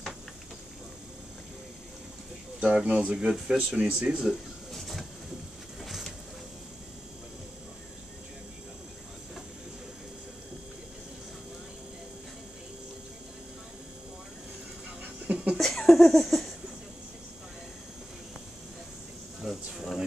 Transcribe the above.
Dog knows a good fish when he sees it. That's funny.